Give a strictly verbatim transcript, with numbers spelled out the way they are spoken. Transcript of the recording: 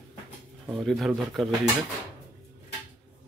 और इधर उधर कर रही है।